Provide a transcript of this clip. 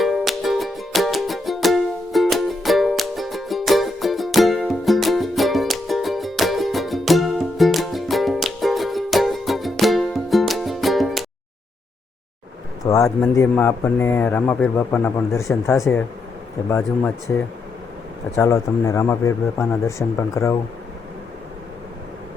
તો આ જ મંદિરમાં આપણને રામાપીર બાપાના પણ દર્શન થશે, તે બાજુમાં જ છે. તો ચાલો તમને રામાપીર બાપાના દર્શન પણ કરાવું.